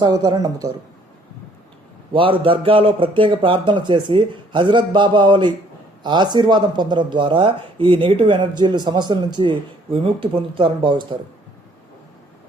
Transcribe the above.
కొనసాగుతారని నమ్ముతారు. వారు దర్గాలో ప్రత్యేక ప్రార్థనలు చేసి హజరత్ బాబా వలి ఆశీర్వాదం పొందడం ద్వారా ఈ నెగిటివ్ ఎనర్జీలు సమస్యల నుంచి విముక్తి పొందుతారని భావిస్తారు.